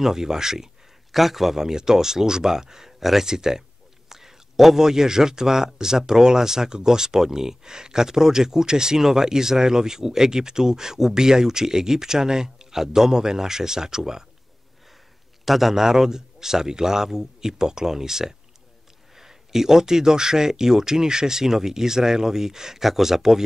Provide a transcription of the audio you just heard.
Sinovi vaši, kakva vam je to služba, recite. Ovo je žrtva za prolazak Gospodnji, kad prođe kuće sinova Izraelovih u Egiptu, ubijajući Egipćane, a domove naše sačuva. Tada narod savi glavu i pokloni se. I otidoše i učiniše sinovi Izraelovi kako zapovjede.